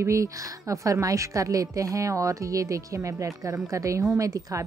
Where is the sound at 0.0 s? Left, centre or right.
Right.